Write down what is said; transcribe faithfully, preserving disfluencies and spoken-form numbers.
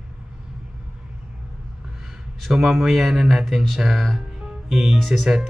So mamaya na natin siya i-set.